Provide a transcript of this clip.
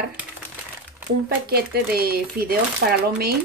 Un paquete de fideos para lo mein.